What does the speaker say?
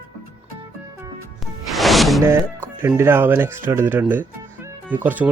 പിന്നെ 2 രാവൻ എക്സ്ട്രാ എടുത്തിട്ടുണ്ട്. ഇത് കുറച്ചും.